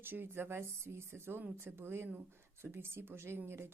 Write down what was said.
За весь свій сезон у цибулину собі всі поживні речовини.